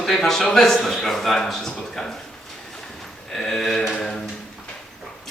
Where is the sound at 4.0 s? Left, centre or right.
Centre.